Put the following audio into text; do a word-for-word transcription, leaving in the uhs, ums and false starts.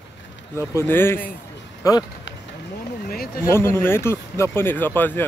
Japonês. Hã? É monumento Monumento japonês, rapaziada.